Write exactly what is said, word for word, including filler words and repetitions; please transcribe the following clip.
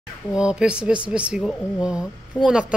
와, 배스, 배스, 배스 이거. 와, 붕어 낙타.